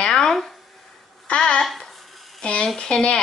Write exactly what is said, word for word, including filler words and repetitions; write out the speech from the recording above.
Down, up, and connect.